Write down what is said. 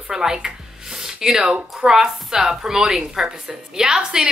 For like, you know, cross promoting purposes. Y'all have seen it.